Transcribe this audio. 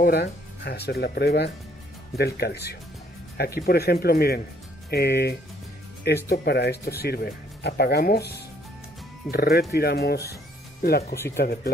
Ahora a hacer la prueba del calcio. Aquí, por ejemplo, miren, esto para esto sirve. Apagamos, retiramos la cosita de plástico.